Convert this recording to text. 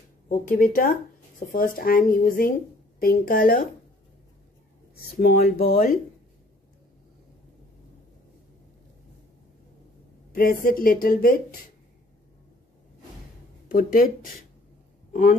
Okay beta, so first I am using pink color, small ball, press it little bit, put it on.